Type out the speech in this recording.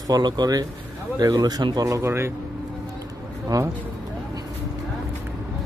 Follow করে, regulation follow করে। হ্যাঁ।